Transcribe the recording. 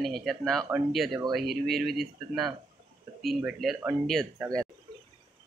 आणि ह्याच्यात ना अंडी होते बघा, हिरवी हिरवी दिसतात ना, तर तीन भेटले आहेत अंडी आहेत सगळ्यात.